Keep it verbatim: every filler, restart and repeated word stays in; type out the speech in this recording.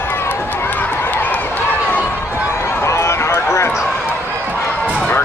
Come on, Argret.